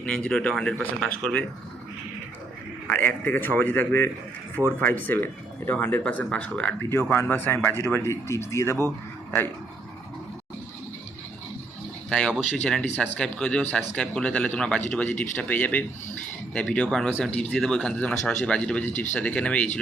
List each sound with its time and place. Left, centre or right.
0.0 s speech: centre
2.8 s a man's voice: left
7.1 s speech: left
12.0 s speech: centre